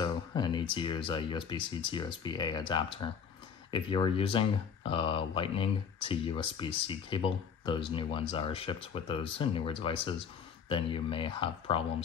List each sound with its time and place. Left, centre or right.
0.0 s speech: centre